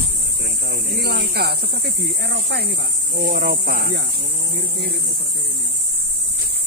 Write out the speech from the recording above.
Kurang tahu nih. Ini langka, seperti di Eropa ini, Pak. Oh, Eropa. Iya, mirip-mirip seperti ini.